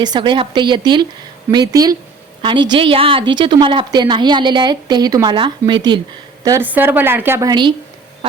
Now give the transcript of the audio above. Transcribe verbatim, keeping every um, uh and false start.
सगळे हप्ते येतील, मिळतील आणि जे या आधीचे तुम्हाला हप्ते नाही आलेले आहेत तेही तुम्हाला मिळतील. तर सर्व लाडक्या बहिणी.